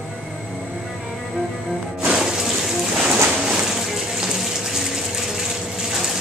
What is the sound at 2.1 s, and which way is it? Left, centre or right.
Music, centre.